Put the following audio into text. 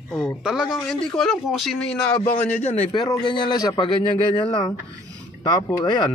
Oh, talagang hindi ko alam kung sino inaabangan niya dyan eh. Pero ganyan lang siya, pag ganyan-ganyan lang. Tapos, ayan.